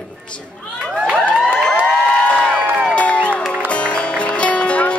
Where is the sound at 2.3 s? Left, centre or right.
Left.